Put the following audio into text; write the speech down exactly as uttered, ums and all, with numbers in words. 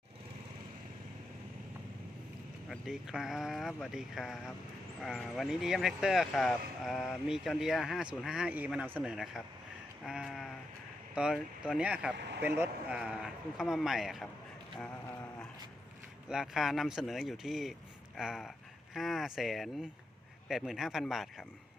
สวัสดีครับสวัสดีครับอ่าวันนี้ดีเอ็มแท็กเตอร์ครับอ่ามีจอห์นเดียร์ห้าศูนย์ห้าห้า อี มานำเสนอนะครับ อา ตอนตัวเนี้ยครับเป็นรถอ่าเพิ่งเข้ามาใหม่อะครับอ่า ราคานำเสนออยู่ที่ ห้าแสนแปดหมื่นห้าพันบาทครับ